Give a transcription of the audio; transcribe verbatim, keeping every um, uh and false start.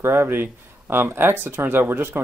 Gravity. Um, x, it turns out we're just going